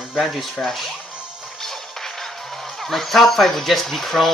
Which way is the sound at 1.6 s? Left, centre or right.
Centre.